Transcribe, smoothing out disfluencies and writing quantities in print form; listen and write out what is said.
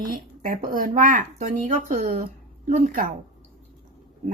แต่เผอิญว่าตัวนี้ก็คือรุ่นเก่า